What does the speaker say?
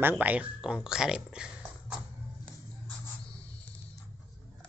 Bán vậy còn khá đẹp.